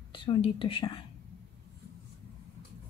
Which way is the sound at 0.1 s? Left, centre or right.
Left.